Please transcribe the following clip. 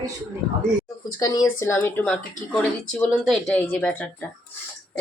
তো ফুচকা নিয়ে এসেছিলাম, আমি একটু মাকে কি করে দিচ্ছি বলুন তো, এটা এই যে ব্যাটারটা।